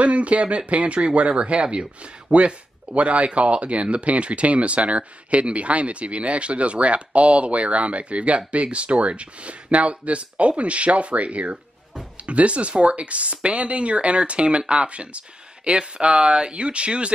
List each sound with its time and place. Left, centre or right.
0.0 s speech: right
2.3 s speech: right